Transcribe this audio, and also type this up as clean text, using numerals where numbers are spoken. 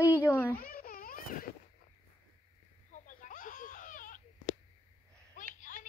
What are you doing? Oh my gosh. Wait, I